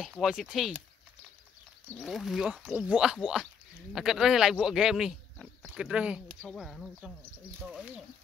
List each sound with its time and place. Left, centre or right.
0.0 s speech: centre
2.0 s speech: centre
6.5 s speech: centre
7.6 s speech: centre